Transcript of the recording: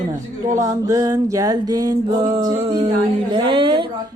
Dolandın, geldin böyle.